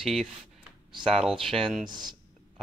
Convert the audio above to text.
Teeth, saddle shins.